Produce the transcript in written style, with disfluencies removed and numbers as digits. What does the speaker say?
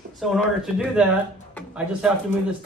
So in order to do that, I just have to move this